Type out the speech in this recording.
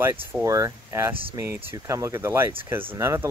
Lights for asked me to come look at the lights because none of the